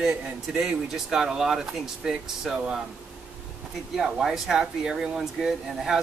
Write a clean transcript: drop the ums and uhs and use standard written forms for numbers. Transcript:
And today we just got a lot of things fixed, so I think, yeah, wife's happy, everyone's good, and the house.